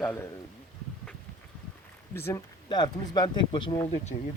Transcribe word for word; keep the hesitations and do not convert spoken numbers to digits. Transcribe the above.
Yani bizim derdimiz ben tek başıma olduğu için.